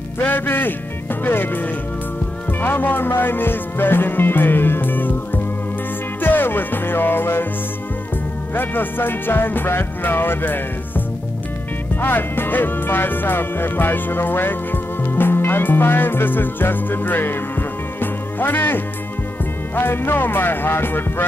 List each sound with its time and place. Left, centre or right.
0.2 s music: left
8.5 s music: left
12.0 s music: left